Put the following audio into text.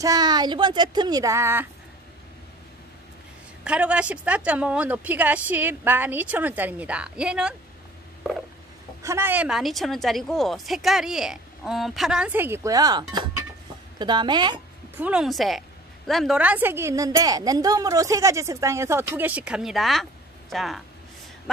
자, 1번 세트입니다. 가로가 14.5, 높이가 10, 12,000원짜리입니다. 얘는 하나에 12,000원짜리고 색깔이 파란색이고요. 그 다음에 분홍색, 그 다음 노란색이 있는데 랜덤으로 세 가지 색상에서 두 개씩 갑니다. 자,